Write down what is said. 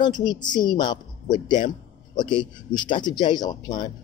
Don't we team up with them? Okay, we strategize our plan.